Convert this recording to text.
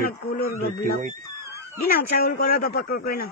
Nagkulor ba black? White. Di na magsagol ko na papakurkoy na.